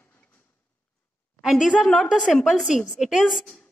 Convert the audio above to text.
And these are not the simple sieves. It is